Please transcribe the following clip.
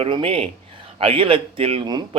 வருமே. அகிலத்தில் உன்.